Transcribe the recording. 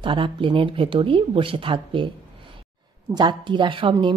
তারা প্লেনের ভেতরই বসে থাকবে। যাত্রীরা সব নেমে।